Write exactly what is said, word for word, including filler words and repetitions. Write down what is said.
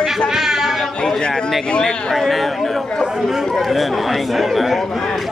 They just neck and neck right now, though. Yeah, I ain't gonna lie.